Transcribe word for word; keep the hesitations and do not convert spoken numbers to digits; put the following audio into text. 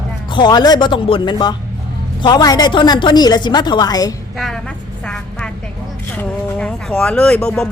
ขอเลยบ่ต้องบ่นแม่นบ่ ขอไว้ได้เท่านั้นเท่านี้แล้วสิมาถวาย จ้าแล้วมาสร้างบ้านแต่งเมือง อ๋อขอเลยบ่บ่。